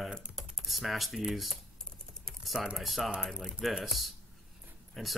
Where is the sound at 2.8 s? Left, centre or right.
Centre.